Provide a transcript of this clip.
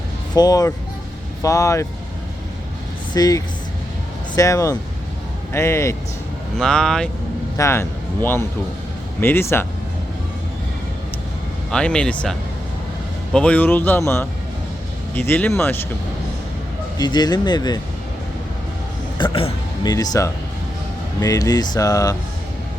4, 5, 6, 7, 8, 9, 10. 1, 2. Melisa. Ay Melisa. Baba yoruldu ama. Gidelim mi aşkım? Gidelim eve. Melisa. Melisa.